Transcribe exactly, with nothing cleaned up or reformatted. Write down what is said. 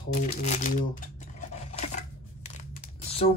Whole ordeal. So